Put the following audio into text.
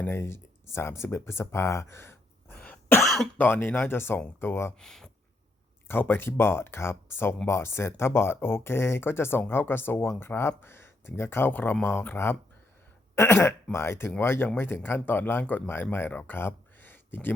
ใน 31 พฤษภา ตอนนี้น่าจะส่งตัวเข้าไปที่บอร์ดครับ ส่งบอร์ดเสร็จถ้าบอร์ดโอเค ก็จะส่งเข้ากระทรวงครับ ถึงจะเข้าครมครับ หมายถึงว่ายังไม่ถึงขั้นตอนร่างกฎหมายใหม่หรอกครับ จริงๆ